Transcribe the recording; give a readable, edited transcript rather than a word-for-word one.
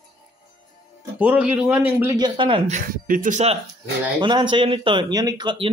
Puro gyud nga ning baligya tanan dito sa unahan sa Unito.